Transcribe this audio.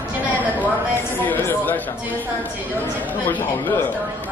有点不太想回去，回去好热哦。